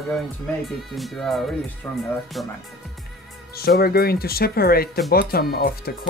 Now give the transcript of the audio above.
We're going to make it into a really strong electromagnet. So we're going to separate the bottom of the